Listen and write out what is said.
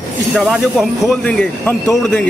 इस दरवाजे को हम खोल देंगे, हम तोड़ देंगे।